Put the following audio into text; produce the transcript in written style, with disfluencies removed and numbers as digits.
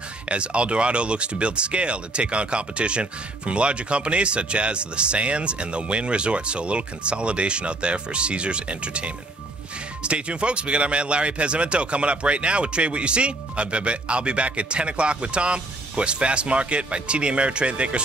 As Eldorado looks to build scale to take on competition from larger companies such as the Sands and the Wynn Resort. So a little consolidation out there for Caesars Entertainment. Stay tuned, folks. We got our man Larry Pesavento coming up right now with Trade What You See. I'll be back at 10 o'clock with Tom. Of course, Fast Market by TD Ameritrade. Thank you.